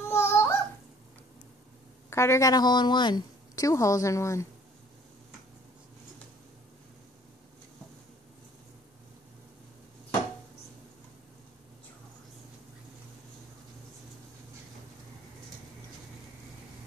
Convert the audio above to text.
Carter got a hole in one. Two holes in one.